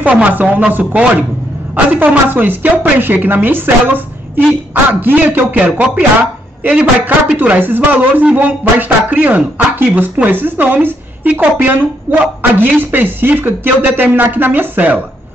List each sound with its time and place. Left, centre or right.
0.0 s a woman's voice: centre